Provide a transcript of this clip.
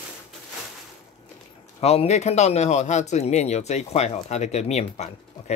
好，我们可以看到呢，它这里面有这一块它的一个面板，OK。